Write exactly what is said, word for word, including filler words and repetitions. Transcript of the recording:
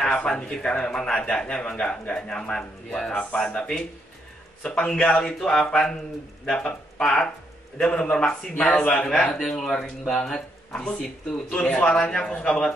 Avan dikit karena memang nadanya memang nggak nggak nyaman buat Yes. Avan. Tapi sepenggal itu Avan dapat part, dia benar-benar maksimal Yes, banget. Dia ngeluarin banget di Aku situ. Tone suaranya aku suka banget.